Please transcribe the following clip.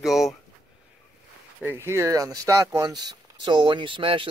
Go right here on the stock ones. So when you smash